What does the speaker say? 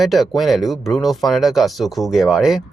United ကွင်းလယ်လူ Bruno Fernandes ကဆွတ်ခူးခဲ့ပါတယ်။